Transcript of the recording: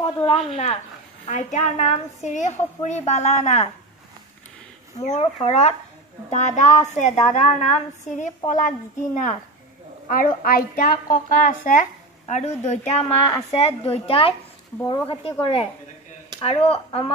পদুৰাম নাথ। আইতাৰ নাম শ্ৰী সপুৰী বালা নাথ। মোৰ ঘৰত দাদা আছে, দাদাৰ নাম শ্ৰী পলাশজ্যোতি নাথ। আৰু আইতা ককা আছে আৰু দেউতা মা আছে। দেউতাই বড়ো খেতি কৰে আৰু আমাৰ।